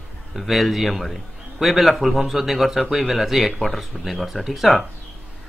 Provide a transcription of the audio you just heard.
Belgium अरे। कोही बेला full form सोध्ने गर्छ, कोही बेला चाहिँ हेडक्वार्टर सोध्ने गर्छ, ठिक छ।